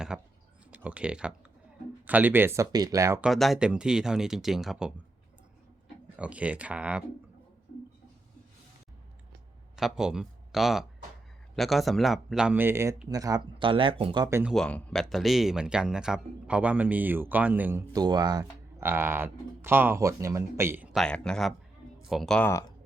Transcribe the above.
นะครับ โอเคครับ calibrate speed แล้วก็ได้เต็มที่เท่านี้จริง ๆ ครับผม โอเคครับ ครับผมก็ แล้วก็สำหรับลำ AS นะครับ ตอนแรกผมก็เป็นห่วงแบตเตอรี่เหมือนกันนะครับ เพราะว่ามันมีอยู่ก้อนหนึ่งตัว ท่อหดเนี่ยมันปริแตกนะครับ ผมก็